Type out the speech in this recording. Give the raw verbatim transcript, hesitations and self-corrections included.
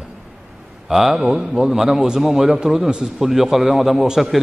Ha, bo'ldi, bo'ldi. Men ham o'zim ham o'ylab turuvdim, siz pul yo'qolgan odamga o'xshab.